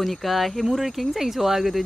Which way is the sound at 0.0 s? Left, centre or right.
Centre.